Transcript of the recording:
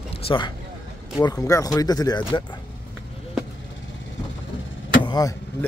صح، نوريكم كاع الخريدات اللي عندنا. هاي.